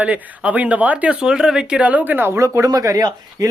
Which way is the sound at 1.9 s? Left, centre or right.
Right.